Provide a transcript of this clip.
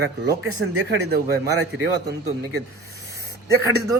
Location દેખાડી દઉં ભાઈ, મારાથી રહેવાતું નતું, મેં કીધું દેખાડી દઉં.